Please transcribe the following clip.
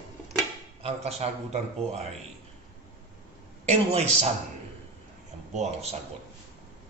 Ang kasagutan po ay MY Sun. Yan po ang sagot.